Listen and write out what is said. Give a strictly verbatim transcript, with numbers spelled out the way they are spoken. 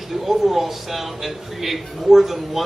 The overall sound and create more than one.